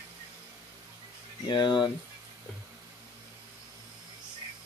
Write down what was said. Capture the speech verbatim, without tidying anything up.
Yan.